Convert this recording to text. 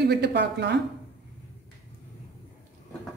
விட்டு பார்க்கலாம்.